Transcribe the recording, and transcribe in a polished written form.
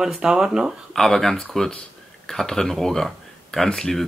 Das dauert noch. Aber ganz kurz, Katrin Roger, ganz liebe